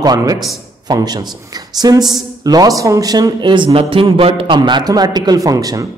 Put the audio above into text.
Convex functions. Since loss function is nothing but a mathematical function,